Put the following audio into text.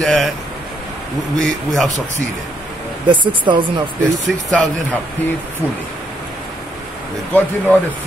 We have succeeded. The 6,000 have paid? The 6,000 have paid fully. We got in all the